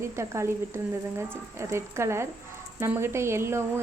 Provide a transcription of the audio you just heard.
தக்காளி விட்டுருந்ததுங்க, red colour. நம்மக்கிட்ட எல்லோவும்.